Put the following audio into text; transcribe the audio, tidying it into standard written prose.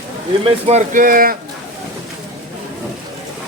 MS mark.